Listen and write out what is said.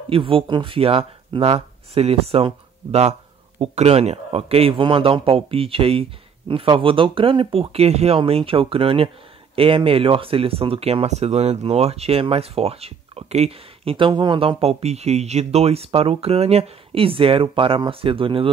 E vou confiar na seleção da Ucrânia, ok? Vou mandar um palpite aí em favor da Ucrânia, porque realmente a Ucrânia é a melhor seleção do que a Macedônia do Norte, é mais forte, ok? Então vou mandar um palpite aí de 2 para a Ucrânia e 0 para a Macedônia do